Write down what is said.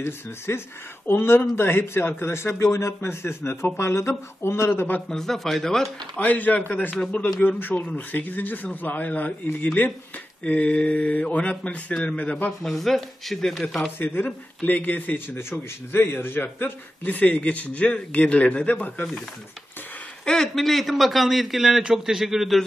Siz. Onların da hepsi arkadaşlar bir oynatma listesinde toparladım. Onlara da bakmanızda fayda var. Ayrıca arkadaşlar burada görmüş olduğunuz 8. sınıfla ilgili oynatma listelerime de bakmanızı şiddetle tavsiye ederim. LGS için de çok işinize yarayacaktır. Liseye geçince gerilerine de bakabilirsiniz. Evet, Milli Eğitim Bakanlığı yetkililerine çok teşekkür ediyoruz.